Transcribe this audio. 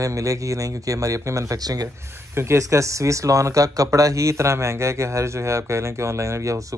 मिलेगी ही नहीं, क्योंकि हमारी अपनी मैन्युफैक्चरिंग है। क्योंकि इसका स्विस लॉन का कपड़ा ही इतना महंगा है कि हर जो है आप कह लें कि ऑनलाइन या उस।